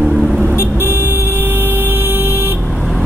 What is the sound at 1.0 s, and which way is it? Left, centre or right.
Vehicle, right.